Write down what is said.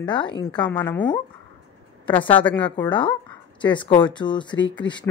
ఇంకా మనము ప్రసాదంగా కూడా చేసుకోవచ్చు. శ్రీకృష్ణుడు.